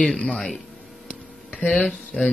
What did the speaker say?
My person.